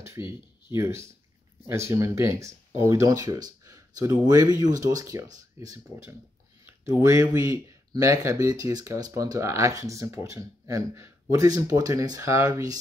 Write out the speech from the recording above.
We use as human beings, or we don't use. So the way we use those skills is important. The way we make abilities correspond to our actions is important. And what is important is how we